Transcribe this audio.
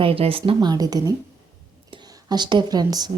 Fried ರೈಸ್ನ ಮಾಡಿದ್ದೀನಿ. ಅಷ್ಟೇ friends.